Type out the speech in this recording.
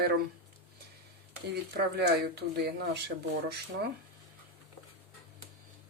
І відправляю туди наше борошно.